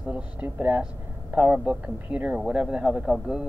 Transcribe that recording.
Little stupid ass PowerBook computer or whatever the hell they're called, Google.